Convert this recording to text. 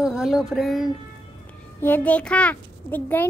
Hello friend, ये देखा, दिख गई।